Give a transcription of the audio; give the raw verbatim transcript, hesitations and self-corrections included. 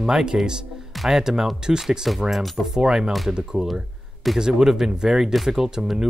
In my case, I had to mount two sticks of RAM before I mounted the cooler because it would have been very difficult to maneuver.